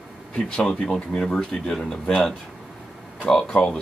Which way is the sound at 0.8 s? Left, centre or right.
Left.